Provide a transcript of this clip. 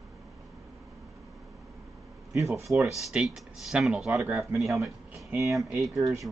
Beautiful Florida State Seminoles autograph mini helmet, Cam Akers.